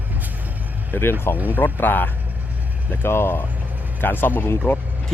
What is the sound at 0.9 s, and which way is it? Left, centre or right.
Speech, left.